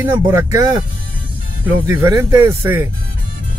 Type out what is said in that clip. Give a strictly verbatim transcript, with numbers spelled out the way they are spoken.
Por acá los diferentes eh,